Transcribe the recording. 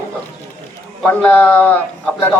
पण आपल्या.